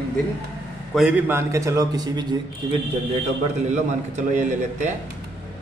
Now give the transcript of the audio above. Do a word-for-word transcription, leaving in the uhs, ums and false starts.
दिन कोई भी मान के चलो, किसी भी की भी date of birth ले लो, मान के चलो ये ले लेते हैं।